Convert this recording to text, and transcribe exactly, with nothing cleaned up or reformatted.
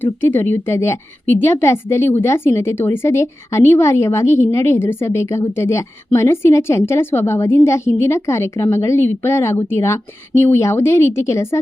ತೃಪ್ತಿ ದೊರೆಯುತ್ತದೆ. ವಿದ್ಯಾಭ್ಯಾಸದಲ್ಲಿ ಉದಾಸೀನತೆ ತೋರಿಸದೆ ಅನಿವಾರ್ಯವಾಗಿ ಹಿನ್ನಡೆ ಎದುರಿಸಬೇಕಾಗುತ್ತದೆ. ಮನಸ್ಸಿನ ಚಂಚಲ ಸ್ವಭಾವದಿಂದ ಹಿಂದಿನ ಕಾರ್ಯಕ್ರಮಗಳಲ್ಲಿ ವಿಫಲರಾಗುತ್ತೀರಾ. ನೀವು ಯಾವುದೇ ರೀತಿ ಕೆಲಸ.